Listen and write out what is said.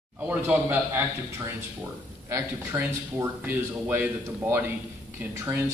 I want to talk about active transport. Active transport is a way that the body can transport.